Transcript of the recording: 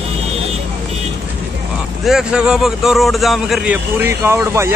देख सको भक्तों, रोड जाम कर रही है पूरी कावड़ भाई।